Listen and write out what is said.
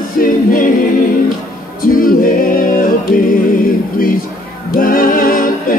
Hands to help increase thy.